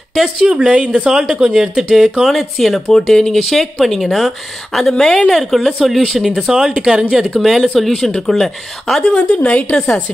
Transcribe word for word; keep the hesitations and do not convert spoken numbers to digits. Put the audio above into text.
Test டியூப்பில் இந்த சால்ட்டை கொஞ்சம் எடுத்துகிட்டு கானெட்சியில் போட்டு நீங்கள் ஷேக் பண்ணிங்கன்னா அந்த மேலே இருக்குள்ள சொல்யூஷன், இந்த சால்ட்டு கரைஞ்சி அதுக்கு மேலே சொல்யூஷன் இருக்குல்ல, அது வந்து நைட்ரஸ் ஆசிட்.